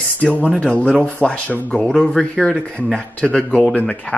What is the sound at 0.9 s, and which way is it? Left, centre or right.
Speech, right.